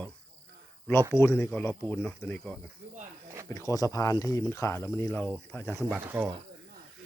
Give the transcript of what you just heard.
รอปูนทีนี้ก็รอปูนเนาะตัวนี้ก็นะ เป็นคอสะพานที่มันขาดแล้ววันนี้เราพระอาจารย์สมบัติก็